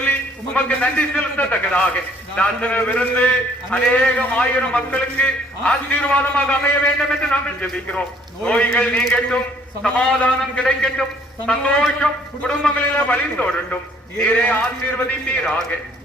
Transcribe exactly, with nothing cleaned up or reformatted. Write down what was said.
உமக்கு நன்றி செலுத்தத்தக்கதாக தாசன விருந்து அநேகம் ஆயிரம் மக்களுக்கு ஆசீர்வாதமாக அமைய வேண்டும் என்று நாங்கள் ஜெபிக்கிறோம். நோய்கள் நீங்கட்டும், சமாதானம் கிடைக்கட்டும், சந்தோஷம் குடும்பங்களில வழிந்தோடட்டும். நீரே ஆசீர்வதிப்பீராக.